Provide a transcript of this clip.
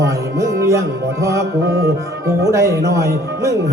อยมึงเลี้ยงบ่ทอกู กูได้น้อยมึง